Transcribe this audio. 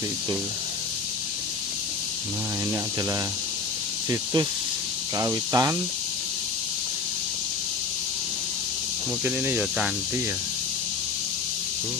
Itu. Nah, ini adalah situs Kawitan. Mungkin ini ya candi ya.